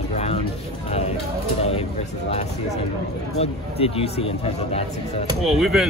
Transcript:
Ground today versus last season. What did you see in terms of that success? Well, we've been